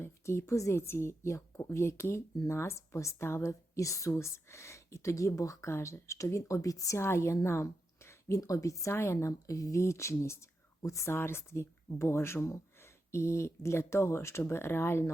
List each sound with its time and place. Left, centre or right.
0.0 s a woman's voice: left
4.1 s speech: left
9.5 s speech: left